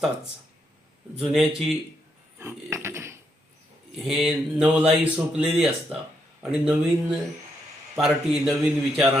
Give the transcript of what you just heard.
आसताच. जुन्याची हे नवलाई सोंपलेली आसता आनी नवीन पार्टी, नवीन विचारां.